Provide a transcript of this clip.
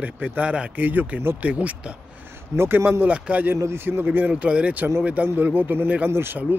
Respetar a aquello que no te gusta. No quemando las calles, no diciendo que viene la ultraderecha, no vetando el voto, no negando el saludo.